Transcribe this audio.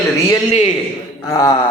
Really.